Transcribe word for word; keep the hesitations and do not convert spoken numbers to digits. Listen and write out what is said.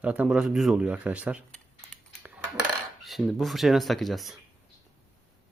Zaten burası düz oluyor arkadaşlar. Şimdi bu fırçayı nasıl takacağız?